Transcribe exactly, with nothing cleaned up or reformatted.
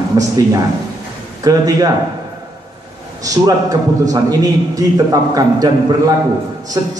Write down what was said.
Mestinya. Ketiga, surat keputusan ini ditetapkan dan berlaku sejak